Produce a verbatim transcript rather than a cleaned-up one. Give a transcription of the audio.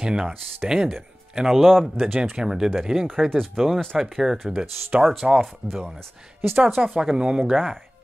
Cannot stand him. And I love that James Cameron did that. He didn't create this villainous type character that starts off villainous. He starts off like a normal guy.